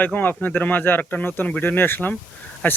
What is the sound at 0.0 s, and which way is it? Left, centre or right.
Speech, left.